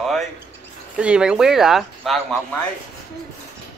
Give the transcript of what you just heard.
Cái gì mày cũng biết hả? 3 1 mấy?